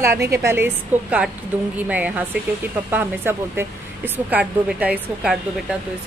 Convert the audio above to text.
लाने के पहले इसको काट दूंगी मैं यहाँ से, क्योंकि पापा हमेशा बोलते हैं इसको काट दो बेटा, इसको काट दो बेटा, तो।